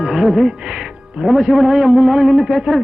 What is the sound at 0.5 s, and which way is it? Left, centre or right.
A man's voice, centre.